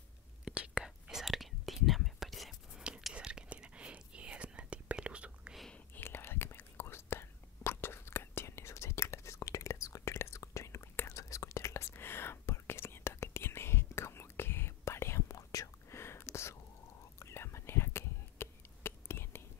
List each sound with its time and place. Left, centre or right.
0.5 s whispering: centre
5.9 s whispering: left
15.2 s whispering: left